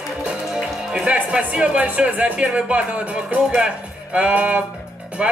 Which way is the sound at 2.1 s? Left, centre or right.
Right.